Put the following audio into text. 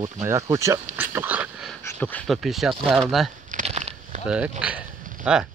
Вот моя куча, штук 150, наверное. Так. А.